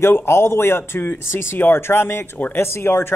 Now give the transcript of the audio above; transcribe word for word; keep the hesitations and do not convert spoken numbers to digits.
Go all the way up to C C R Trimix or S C R